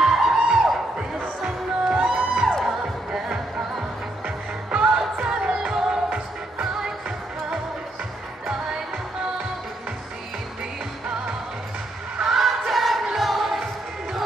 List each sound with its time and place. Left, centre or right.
0.0 s music: centre
4.6 s music: right
12.2 s music: centre